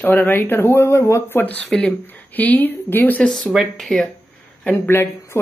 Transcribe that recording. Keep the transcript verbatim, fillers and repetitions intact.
Or a writer, whoever worked for this film, he gives his sweat here and blood for.